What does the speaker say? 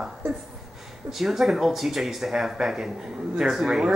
She looks like an old teacher I used to have back in third grade.